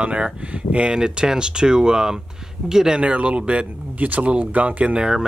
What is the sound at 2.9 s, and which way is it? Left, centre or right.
Speech, right.